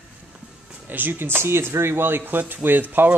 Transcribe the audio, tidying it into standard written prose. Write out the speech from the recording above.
As you can see, it's very well equipped with power